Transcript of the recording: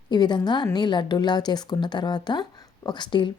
ఈ విధంగా అన్ని లడ్డూల్లా చేసుకున్న తర్వాత ఒక స్టీల్